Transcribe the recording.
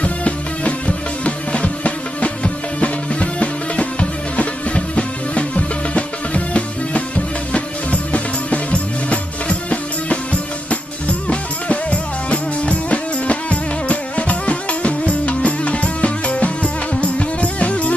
(no speech)